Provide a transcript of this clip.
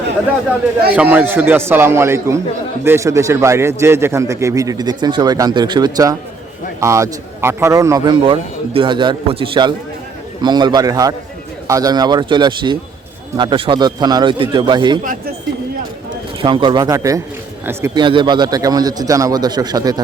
সম্মানিত সুধী, আসসালামু আলাইকুম। দেশ ও দেশের বাইরে যে যেখান থেকে এই ভিডিওটি দেখছেন সবাইকে আন্তরিক শুভেচ্ছা। আজ 18 নভেম্বর 2025 সাল মঙ্গলবারের হাট। আজ আমি আবারও চলে আসছি নাটোর সদর থানার ঐতিহ্যবাহী শঙ্করবাগ হাটে। আজকে পেঁয়াজের বাজারটা কেমন যাচ্ছে জানাবো, দর্শক সাথে।